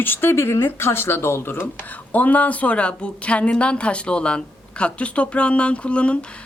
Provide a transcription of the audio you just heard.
Üçte birini taşla doldurun. Ondan sonra bu kendinden taşlı olan kaktüs toprağından kullanın.